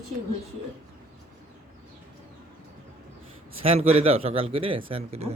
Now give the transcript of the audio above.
ঘষে ঘষে। স্নান করে দাও, সকাল করে স্নান করে দাও।